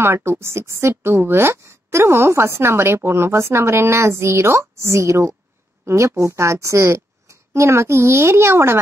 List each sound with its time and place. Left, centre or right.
0.0 s a woman's voice: right